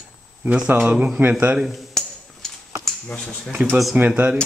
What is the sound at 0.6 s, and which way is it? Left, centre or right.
Speech, right.